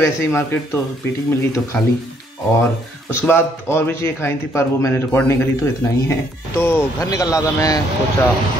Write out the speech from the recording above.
वैसे ही मार्केट तो पेटी मिल गई तो खा ली, और उसके बाद और भी चीज़ें खाई थी पर वो मैंने रिकॉर्ड नहीं करी, तो इतना ही है। तो घर निकल रहा था मैं, सोचा।